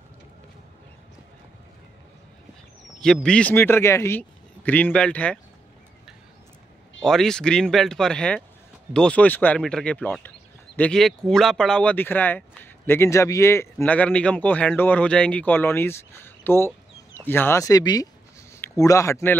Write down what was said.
ये 20 मीटर गहरी green belt है और इस ग्रीन बेल्ट पर हैं 200 स्क्वायर मीटर के प्लॉट। देखिए कूड़ा पड़ा हुआ दिख रहा है, लेकिन जब ये नगर निगम को हैंडओवर हो जाएंगी कॉलोनीज़ तो यहाँ से भी कूड़ा हटने।